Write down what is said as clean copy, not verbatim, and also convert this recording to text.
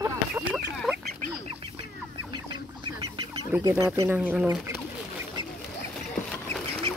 Bigyan natin ng ano.